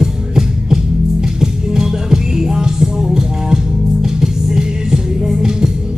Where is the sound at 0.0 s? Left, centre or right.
Centre.